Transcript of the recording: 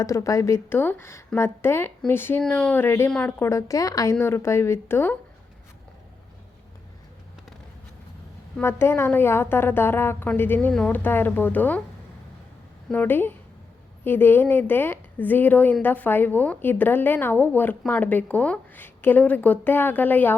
ರೂಪಾಯಿ ಬಿತ್ತು. ಮತ್ತು ಮಿಷಿನ್ನು ರೆಡಿ ಮಾಡಿಕೊಡೋಕ್ಕೆ 500 ರೂಪಾಯಿ ಬಿತ್ತು. ಮತ್ತು ನಾನು ಯಾವ ಥರ ದಾರ ಹಾಕ್ಕೊಂಡಿದ್ದೀನಿ ನೋಡ್ತಾ ಇರ್ಬೋದು. ನೋಡಿ, ಇದೇನಿದೆ 0 ಇಂದ 5, ಇದರಲ್ಲೇ ನಾವು ವರ್ಕ್ ಮಾಡಬೇಕು. ಕೆಲವ್ರಿಗೆ ಗೊತ್ತೇ ಆಗಲ್ಲ ಯಾವ.